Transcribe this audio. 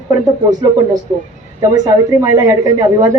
पर्यंत पोहोचलो पण नसतो. त्यामुळे सावित्री माईला या ठिकाणी मी अभिवादन.